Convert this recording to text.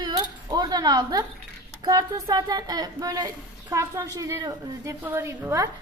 Oradan aldım. Karton zaten böyle karton şeyleri, depoları gibi var.